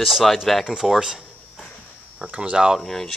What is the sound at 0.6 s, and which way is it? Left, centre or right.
Speech, centre.